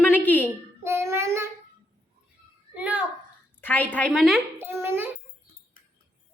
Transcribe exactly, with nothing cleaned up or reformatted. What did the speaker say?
মানে কি? নেল মানে নখ। থাই, থাই মানে? মানে।